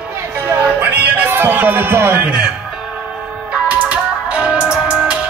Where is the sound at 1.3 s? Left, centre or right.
Right.